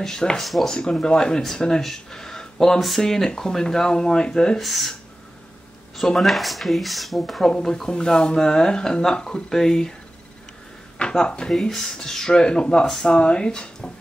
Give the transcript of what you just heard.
Finish this, what's it going to be like when it's finished? Well, I'm seeing it coming down like this. So my next piece will probably come down there, and that could be that piece to straighten up that side.